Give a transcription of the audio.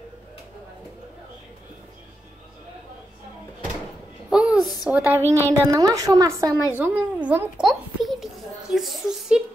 Vamos, o Otavinho ainda não achou maçã, mas vamos conferir isso se